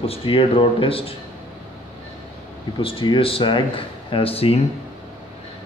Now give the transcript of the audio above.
Posterior drawer test, the posterior sag as seen.